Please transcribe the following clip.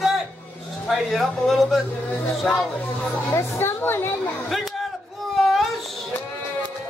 That. Just tidy it up a little bit. Solid. There's someone in there. Big round of applause.